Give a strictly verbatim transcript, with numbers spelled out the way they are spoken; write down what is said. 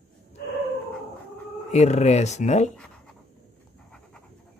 Irrational.